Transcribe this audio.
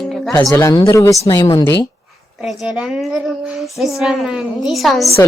ప్రజలందరూ విస్మయముంది. ప్రజలందరూ విశ్రమంది.